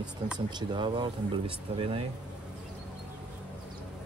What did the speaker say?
Ten jsem přidával, ten byl vystavěný.